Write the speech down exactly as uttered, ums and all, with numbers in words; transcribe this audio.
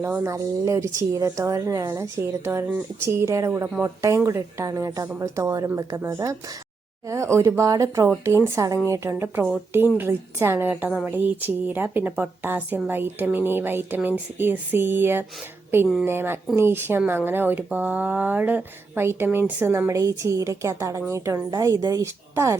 നല്ലൊരു ചീരത്തോരനാണ്. ചീരത്തോരൻ, ചീരയുടെ കൂടെ മുട്ടയും കൂടെ ഇട്ടാണ് കേട്ടോ നമ്മൾ തോരൻ വെക്കുന്നത്. ഒരുപാട് പ്രോട്ടീൻസ് അടങ്ങിയിട്ടുണ്ട്. പ്രോട്ടീൻ റിച്ച് ആണ് കേട്ടോ നമ്മുടെ ഈ ചീര. പിന്നെ potassium, vitamin E, vitamin C, പിന്നെ മഗ്നീഷ്യം, അങ്ങനെ ഒരുപാട് വൈറ്റമിൻസ് നമ്മുടെ ഈ ചീരയ്ക്കകത്ത് അടങ്ങിയിട്ടുണ്ട്. ഇത് ഇഷ്ടമല്ല.